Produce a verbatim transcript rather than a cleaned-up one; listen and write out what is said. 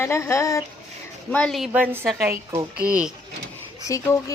Lahat maliban sa kay Cookie. Si Cookie.